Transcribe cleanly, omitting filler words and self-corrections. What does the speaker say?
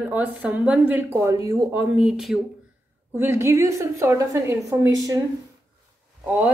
Or someone will call you or meet you who will give you some sort of an information or